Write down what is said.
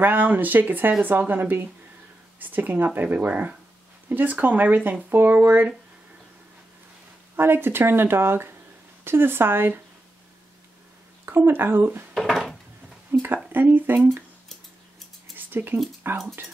Around and shake its head, it's all going to be sticking up everywhere. You just comb everything forward. I like to turn the dog to the side, comb it out, and cut anything sticking out.